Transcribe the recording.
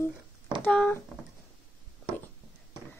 Da. Wait.